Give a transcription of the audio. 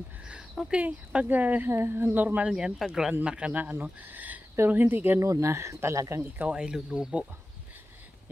Okay, pag normal yan, pag grandma ka na, ano. Pero hindi ganun na talagang ikaw ay lulubo.